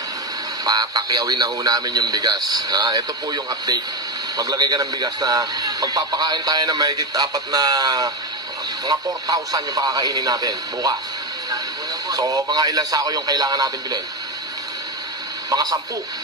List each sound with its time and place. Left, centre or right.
0.7 s speech: right
12.1 s speech: right
15.5 s a man's voice: right